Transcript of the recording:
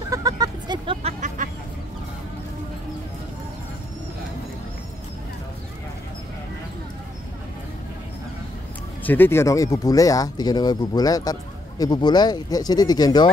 Siti digendong ibu bule ya, digendong ibu bule. Ibu bule Siti digendong.